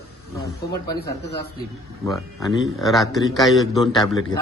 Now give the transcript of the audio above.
कोमट पाणी सारखंच असते. बर, आणि रात्री काय एक दोन टॅबलेट घेता?